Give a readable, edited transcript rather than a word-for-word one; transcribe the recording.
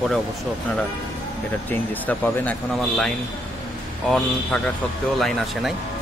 পরে অবশ্য আপনারা এটা চেঞ্জেসটা পাবেন। এখন আমার লাইন অন থাকা সত্ত্বেও লাইন আসে নাই।